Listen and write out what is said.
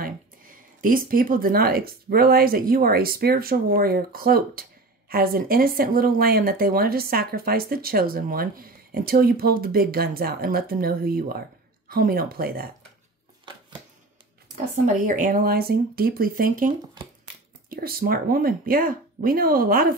These people did not realize that you are a spiritual warrior cloaked as an innocent little lamb that they wanted to sacrifice the chosen one until you pulled the big guns out and let them know who you are. Homie, don't play that. Got somebody here analyzing, deeply thinking. You're a smart woman. Yeah, we know a lot of